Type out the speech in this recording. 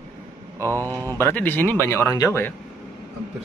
Oh, berarti di sini banyak orang Jawa ya? Hampir.